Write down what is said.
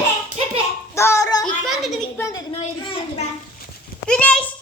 Pepe. Doğru. İlk ben dedim, ilk ben dedim. Hayır, ilk ben dedim. Güneş.